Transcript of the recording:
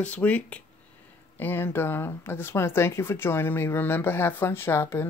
This week. And I just want to thank you for joining me. Remember, have fun shopping.